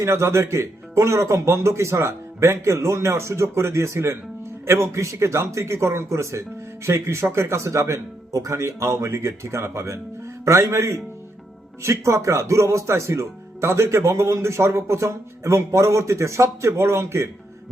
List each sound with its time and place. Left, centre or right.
0.0 s a man's voice: right